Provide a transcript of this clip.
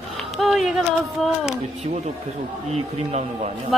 얘가 나왔어. 이거 지워도 계속 이 그림 나오는 거 아니야?